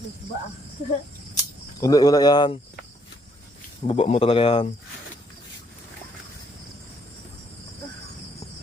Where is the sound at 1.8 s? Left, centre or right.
Centre.